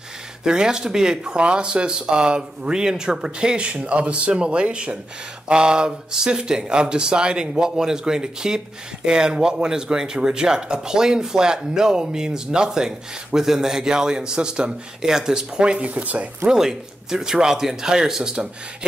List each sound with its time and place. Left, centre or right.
0.4 s speech: centre
16.4 s speech: centre